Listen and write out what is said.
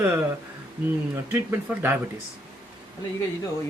treatment for diabetes. ಅಲ್ಲ, ಈಗ ಇದು.